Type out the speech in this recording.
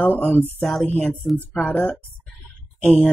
On Sally Hansen's products. And